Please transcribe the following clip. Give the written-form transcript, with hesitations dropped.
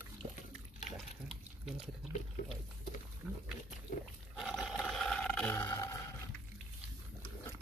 Back. You wanna take a?